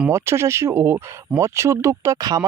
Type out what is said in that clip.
মৎস্যচাষী ও মৎস্য উদ্যোক্তা খামার।